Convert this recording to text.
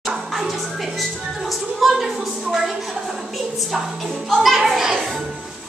I just finished the most wonderful story about a beanstalk and oh, that's nice.